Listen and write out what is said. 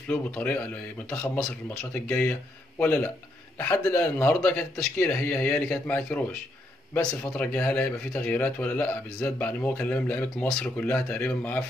أسلوب وطريقه لمنتخب مصر في الماتشات الجاية ولا لا؟ لحد الآن النهارده كانت التشكيلة هي هي اللي كانت مع كيروش، بس الفترة الجاية هل هيبقى في تغييرات ولا لا، بالذات بعد ما هو كان لامم لعيبة مصر كلها تقريبا معاه.